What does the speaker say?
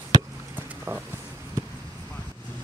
Up.